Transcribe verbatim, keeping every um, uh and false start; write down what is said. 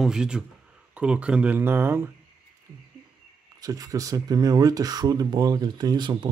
Um vídeo colocando ele na água. Certificação I P sessenta e oito, é show de bola que ele tem isso, é um ponto.